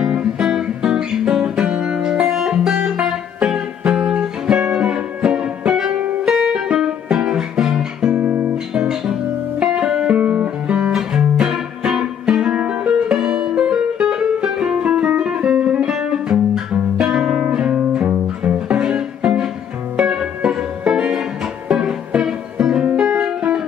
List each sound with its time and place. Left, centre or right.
0.0 s guitar: centre
5.9 s music: right
6.2 s music: centre
8.3 s music: right
8.7 s music: centre
10.9 s music: centre